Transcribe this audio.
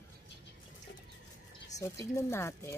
So, tignan natin.